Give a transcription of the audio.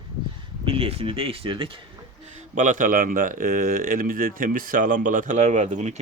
Bilyesini değiştirdik. Balatalarında elimizde temiz sağlam balatalar vardı. Bunu